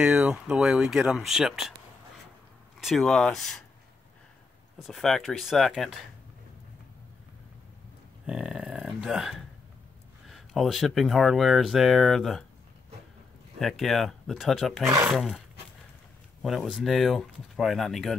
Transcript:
New, the way we get them shipped to us. That's a factory second. And all the shipping hardware is there. The heck yeah, the touch-up paint from when it was new. It's probably not any good.